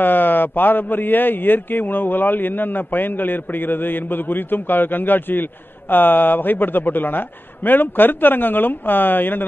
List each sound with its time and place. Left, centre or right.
0.0 s a man's voice: left